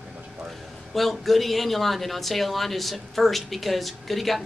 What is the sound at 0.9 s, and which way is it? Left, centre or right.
Speech, centre.